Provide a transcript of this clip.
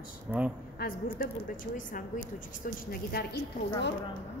Аз бурда бурдачаҳои сангҳои Тоҷикистон чинагӣ дар ин толор.